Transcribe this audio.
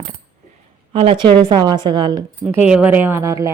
అలా చెడు సావాసగాళ్ళు ఇంకా ఎవరేమనర్లే.